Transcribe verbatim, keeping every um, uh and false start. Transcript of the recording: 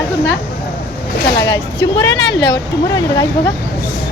ना. चला गाईस, चिंबोऱ्या नाही आणल्या, चिंबोऱ्या गाईस बघा.